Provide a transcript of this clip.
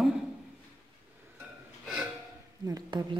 الطابله.